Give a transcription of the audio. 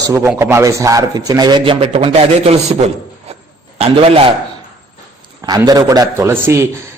పసుపు కుంకుమ వేసి హారతి ఇచ్చి నైవేద్యం పెట్టుకుంటే అదే తులసి పూజ. అందువల్ల అందరూ కూడా తులసి